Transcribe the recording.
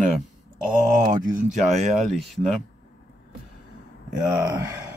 Oh, die sind ja herrlich, ne? Ja.